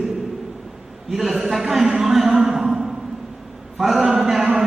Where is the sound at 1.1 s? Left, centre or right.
Centre.